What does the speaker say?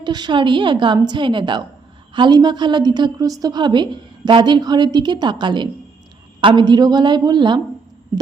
একটা শাড়ি আর গামছা এনে দাও। হালিমা খালা দ্বিধাগ্রস্তভাবে দাদির ঘরের দিকে তাকালেন। আমি দৃঢ় গলায় বললাম,